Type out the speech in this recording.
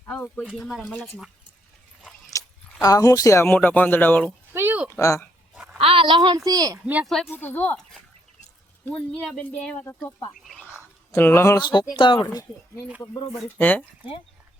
આવો કોઈ દી અમારા મલકમાં. આ શું છે, આ મોટા પાંદડા વાળું? કયું? આ. આ લહણ છે, મેં સોંપ્યું તું જો. હું ને મીરાબેન બે આવ્યા હતા સોંપવા. તને લહણ સોંપતા આવડે? એની કોક બરોબર. હે? હે.